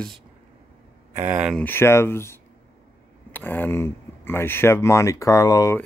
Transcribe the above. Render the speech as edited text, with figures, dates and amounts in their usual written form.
And Chevs, and my Chev Monte Carlo